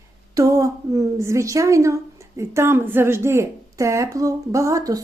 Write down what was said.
То, звичайно, там завжди тепло, багато.